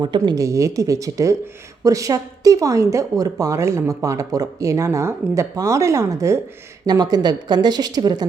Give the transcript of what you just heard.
மட்டும் நீங்கள் ஏற்றி வச்சுட்டு ஒரு சக்தி வாய்ந்த ஒரு பாடல் நம்ம பாட போகிறோம். ஏன்னா இந்த பாடலானது நமக்கு இந்த கந்தசஷ்டி விரதம்.